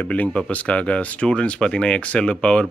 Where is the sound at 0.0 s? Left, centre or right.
Left.